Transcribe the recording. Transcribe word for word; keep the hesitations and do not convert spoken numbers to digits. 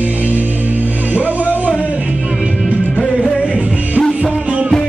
Ouais, ouais, ouais. Hey, hey, tout ça.